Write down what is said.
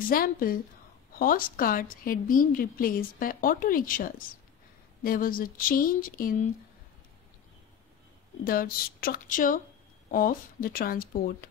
Example, horse carts had been replaced by autorickshaws. There was a change in the structure of the transport.